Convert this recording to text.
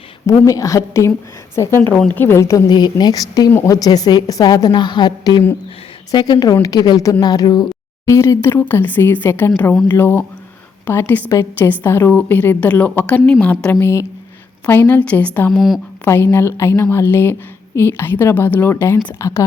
భూమి her team second రౌండ్కి వెళ్తుంది. Next team వచ్చేసి సాధన her team second రౌండ్కి వెళ్తున్నారు. వీరిద్దరూ కలిసి సెకండ్ రౌండ్లో పార్టిసిపేట్ చేస్తారు. వీరిద్దరిలో ఒకరిని మాత్రమే ఫైనల్ చేస్తాము. ఫైనల్ అయిన వాళ్ళే ఈ హైదరాబాద్లో డ్యాన్స్.